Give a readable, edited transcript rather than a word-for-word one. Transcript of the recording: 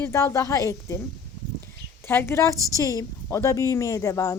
Bir dal daha ektim. Telgraf çiçeğim, o da büyümeye devam.